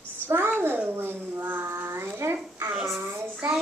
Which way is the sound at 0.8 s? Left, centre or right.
Right.